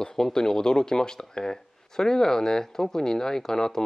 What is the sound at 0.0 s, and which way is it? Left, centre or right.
Speech, left.